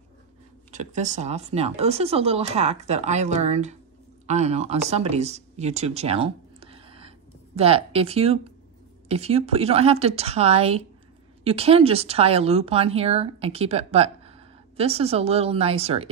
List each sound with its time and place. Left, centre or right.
0.7 s speech: right